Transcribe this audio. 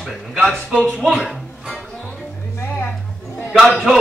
And God's spokeswoman. Amen. God told